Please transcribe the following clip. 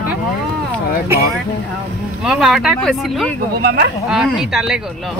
মই 12টা কৈছিলো। বুবু মামা। সি তালে গ'ল।